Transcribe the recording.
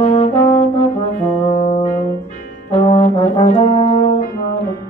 (no speech)